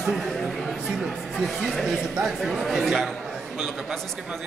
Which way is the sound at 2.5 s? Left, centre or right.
Centre.